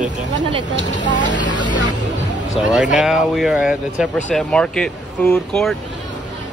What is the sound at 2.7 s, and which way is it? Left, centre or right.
Speech, centre.